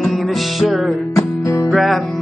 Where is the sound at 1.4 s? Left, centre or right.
Left.